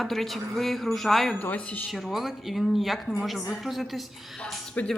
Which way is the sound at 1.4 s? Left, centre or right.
Left.